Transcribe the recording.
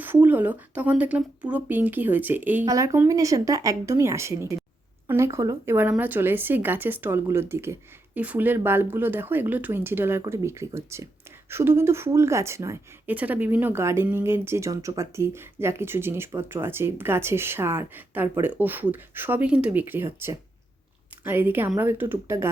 ফুল হলো তখন দেখলাম পুরো পিঙ্কই হয়েছে, এই কালার কম্বিনেশনটা একদমই আসেনি। অনেক হলো, এবার আমরা চলে এসেছি গাছের স্টলগুলোর দিকে। এই ফুলের বাল্বগুলো দেখো, এগুলো $20 করে বিক্রি করছে। শুধু কিন্তু ফুল গাছ নয়, এছাড়া বিভিন্ন গার্ডেনিংয়ের যে যন্ত্রপাতি, যা কিছু জিনিসপত্র আছে, গাছের সার, তারপরে ওষুধ, সবই কিন্তু বিক্রি হচ্ছে। আর এদিকে আমরাও একটু টুকটাক।